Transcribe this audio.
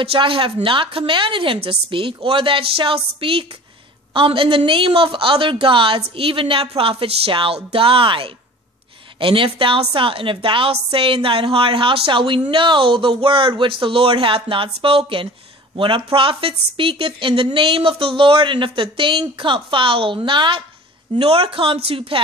Which I have not commanded him to speak, or that shall speak in the name of other gods, even that prophet shall die. And if thou say in thine heart, how shall we know the word which the Lord hath not spoken? When a prophet speaketh in the name of the Lord, and if the thing follow not, nor come to pass,